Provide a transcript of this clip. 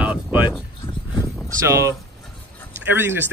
But so everything's gonna stay.